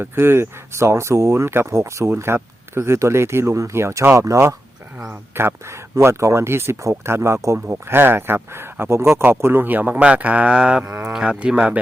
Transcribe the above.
ก็คือ 20 กับ 60 ครับ ก็คือตัวเลขที่ลุงเหี่ยวชอบเนาะ ครับ ครับ งวดของวันที่ 16 ธันวาคม 65 ครับผมก็ขอบคุณลุงเหี่ยวมากๆครับ ครับที่มาแบ่ง